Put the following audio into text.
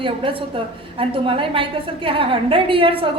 एवढंच होतं. आणि तुम्हालाही माहीत असेल की हा 100 इयर्स अगो.